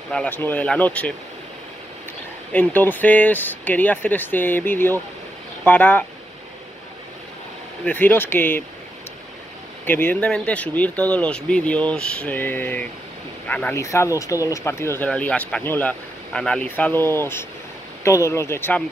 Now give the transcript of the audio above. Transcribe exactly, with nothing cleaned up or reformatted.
A las nueve de la noche. Entonces quería hacer este vídeo para deciros que, que evidentemente subir todos los vídeos eh, analizados todos los partidos de la Liga Española, analizados todos los de Champions,